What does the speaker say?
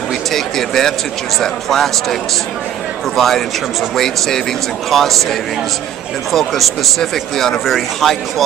We take the advantages that plastics provide in terms of weight savings and cost savings and focus specifically on a very high quality.